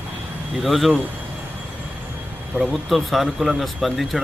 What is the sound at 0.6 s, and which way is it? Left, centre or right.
Speech, centre.